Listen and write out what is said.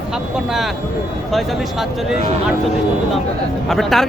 56, 46, 47, 48 পর্যন্ত দাম করতেছে। আপনার টার্গেট?